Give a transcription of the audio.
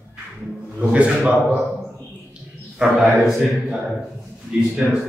Location bar করা, তার direction, distance.